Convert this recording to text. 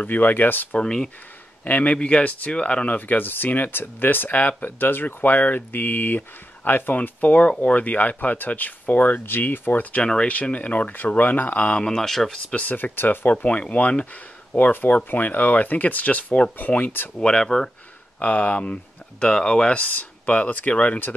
Review, I guess, for me, and maybe you guys too. I don't know if you guys have seen it. This app does require the iPhone 4 or the iPod Touch 4G, fourth generation, in order to run. I'm not sure if it's specific to 4.1 or 4.0. I think it's just 4 point whatever, the OS, but let's get right into